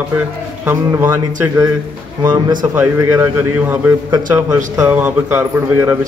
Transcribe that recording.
पे हम वहाँ नीचे गए, वहाँ हमने सफाई वगैरह करी, वहाँ पे कच्चा फर्श था, वहाँ पे कारपेट वगैरह।